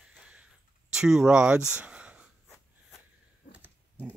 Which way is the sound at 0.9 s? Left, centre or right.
Centre.